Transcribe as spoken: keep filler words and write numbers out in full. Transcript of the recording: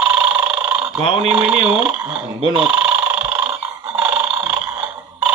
Kuhaon nimo ini oh. Ang bunot.